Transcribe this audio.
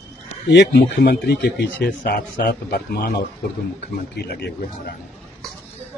एक मुख्यमंत्री के पीछे साथ साथ वर्तमान और पूर्व मुख्यमंत्री लगे हुए हैं।